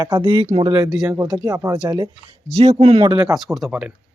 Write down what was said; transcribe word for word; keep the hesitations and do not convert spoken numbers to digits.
একাধিক মডেলের ডিজাইন করে থাকি। আপনারা চাইলে যে কোনো মডেলে কাজ করতে পারেন।